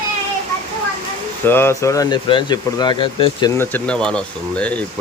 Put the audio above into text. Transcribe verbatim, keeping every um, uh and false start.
So చూడండి friends, ఇప్పుడు దాకైతే చిన్న చిన్న వాన వస్తుంది ఇప్పుడు.